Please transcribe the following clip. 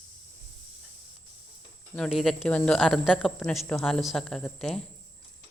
ನೋಡಿ, ಇದಕ್ಕೆ ಒಂದು ಅರ್ಧ ಕಪ್ನಷ್ಟು ಹಾಲು ಸಾಕಾಗುತ್ತೆ.